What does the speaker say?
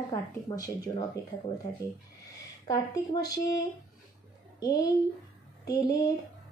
কার্তিক মাসের জন্য অপেক্ষা করে থাকে। কার্তিক মাসে এই তেলের।